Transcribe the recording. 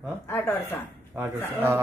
8 वर्सां. 8 वर्सां.